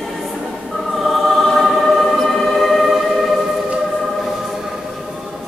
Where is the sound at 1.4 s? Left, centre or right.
Centre.